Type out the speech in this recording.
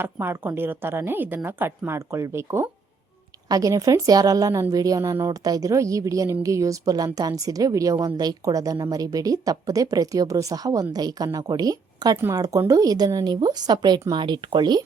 Mark ಮಾಡ್ಕೊಂಡಿರೋ ಥರನೇ ಇದನ್ನು ಕಟ್ ಮಾಡ್ಕೊಳ್ಬೇಕು. ಹಾಗೆಯೇ ಫ್ರೆಂಡ್ಸ್, ಯಾರೆಲ್ಲ ನನ್ನ ವಿಡಿಯೋನ ನೋಡ್ತಾ ಇದ್ದೀರೋ, ಈ ವಿಡಿಯೋ ನಿಮಗೆ ಯೂಸ್ಫುಲ್ ಅಂತ ಅನಿಸಿದರೆ ವಿಡಿಯೋ ಒಂದು ಲೈಕ್ ಕೊಡೋದನ್ನು ಮರಿಬೇಡಿ. ತಪ್ಪದೆ ಪ್ರತಿಯೊಬ್ಬರು ಸಹ ಒಂದು ಲೈಕನ್ನು ಕೊಡಿ. ಕಟ್ ಮಾಡಿಕೊಂಡು ಇದನ್ನು ನೀವು ಸಪ್ರೇಟ್ ಮಾಡಿಟ್ಕೊಳ್ಳಿ.